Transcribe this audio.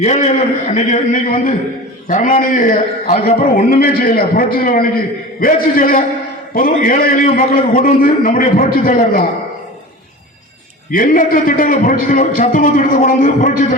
ஏழை இன்னைக்கு வந்து கருணாநிதி அதுக்கப்புறம் ஒண்ணுமே செய்யல. புரட்சி தலைவர் அன்னைக்கு வேஷ்டி சேலை பொது ஏழை எளிய மக்களுக்கு கொண்டு வந்து நம்முடைய புரட்சி தலைவர் தான். எண்ணற்ற திட்டங்களை புரட்சி தலைவர், சத்துணவு திட்டத்தை கொண்டு வந்து புரட்சி.